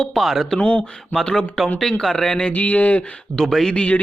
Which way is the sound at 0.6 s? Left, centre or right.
Left.